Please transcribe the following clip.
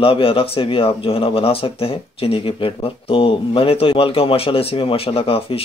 गुलाब या अरक से भी आप जो है ना बना सकते हैं चीनी की प्लेट पर। तो मैंने तो इस्तेमाल किया माशाल्लाह, इसी में माशाल्लाह काफ़ी।